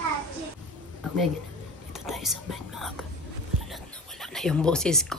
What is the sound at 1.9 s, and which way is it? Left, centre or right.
Speech, centre.